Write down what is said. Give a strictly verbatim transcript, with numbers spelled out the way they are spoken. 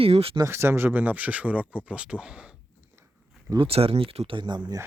I już chcę, żeby na przyszły rok po prostu lucernik tutaj na mnie.